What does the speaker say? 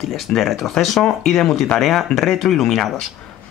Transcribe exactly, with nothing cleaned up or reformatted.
De retroceso y de multitarea retroiluminados.